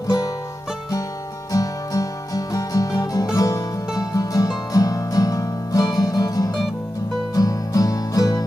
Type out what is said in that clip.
(no speech)